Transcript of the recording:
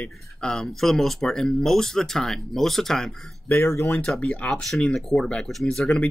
For the most part, and most of the time, they are going to be optioning the quarterback, which means they're going to be